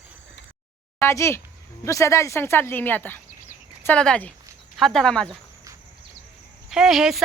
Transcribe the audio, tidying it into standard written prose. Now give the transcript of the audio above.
दाजी, दुसऱ्या दाजी संग चालली मी आता. चला दाजी, हात धरा माझा. हे हे.